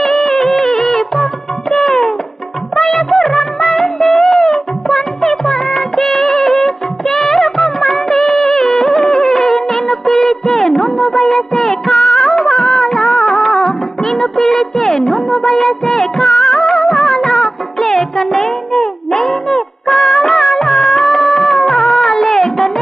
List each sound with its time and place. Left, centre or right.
0.0 s music: centre
5.5 s music of bollywood: centre